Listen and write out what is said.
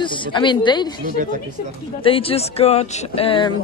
I mean, they just got